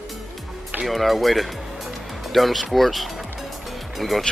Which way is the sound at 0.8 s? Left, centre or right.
Centre.